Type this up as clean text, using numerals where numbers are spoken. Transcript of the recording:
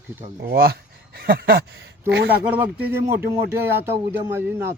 वा. तोंडाकडे बघते ते मोठे मोठे. आता उद्या माझी नात.